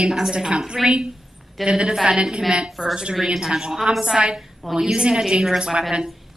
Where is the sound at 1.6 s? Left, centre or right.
Right.